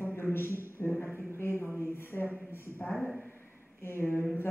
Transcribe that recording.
Biologique intégrée dans les serres municipales. Et nous